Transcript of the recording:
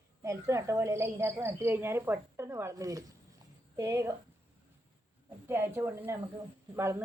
നിലത്ത് നട്ട പോലെയല്ല, ഇതിനകത്ത് നട്ട് കഴിഞ്ഞാൽ പെട്ടെന്ന് വളർന്നു വരും. വേഗം ഒറ്റ ആഴ്ച കൊണ്ട് തന്നെ നമുക്ക് വളർന്ന്.